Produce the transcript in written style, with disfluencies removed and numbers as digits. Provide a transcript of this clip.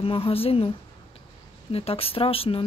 Магазину не так страшно.